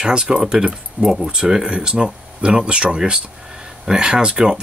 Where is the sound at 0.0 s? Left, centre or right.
Centre.